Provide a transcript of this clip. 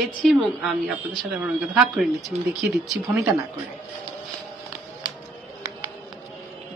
এবং আমি আপনাদের সাথে আমার অভিজ্ঞতা ভাগ করে নিচ্ছি, আমি দেখিয়ে দিচ্ছি ভনিতা না করে।